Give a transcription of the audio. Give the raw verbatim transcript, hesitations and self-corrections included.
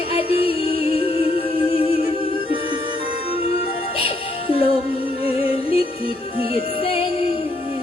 อดีต ลมลิขิตขีดเส้น